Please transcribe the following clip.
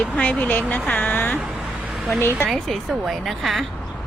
ให้พี่เล็กนะคะ วันนี้ไม้สวยๆนะคะ